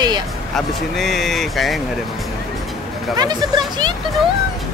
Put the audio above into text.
Iya. Abis ini kayaknya nggak ada maksudnya. Nggak Kan di seberang situ doang.